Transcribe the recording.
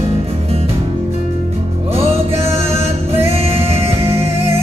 Oh, God bless.